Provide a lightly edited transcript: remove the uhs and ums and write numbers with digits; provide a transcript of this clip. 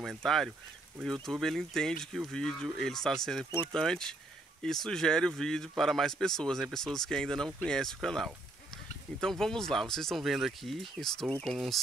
Comentário, o YouTube ele entende que o vídeo ele está sendo importante e sugere o vídeo para mais pessoas, né? Pessoas que ainda não conhecem o canal. Então vamos lá, vocês estão vendo aqui, estou com um